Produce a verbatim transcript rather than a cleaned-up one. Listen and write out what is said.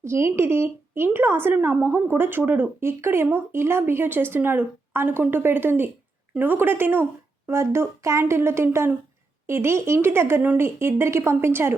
ఏంటిది, ఇంట్లో అసలు నా మొహం కూడా చూడడు, ఇక్కడేమో ఇలా బిహేవ్ చేస్తున్నాడు అనుకుంటూ పెడుతుంది. నువ్వు కూడా తిను. వద్దు, క్యాంటీన్లో తింటాను. ఇది ఇంటి దగ్గర నుండి ఇద్దరికి పంపించారు.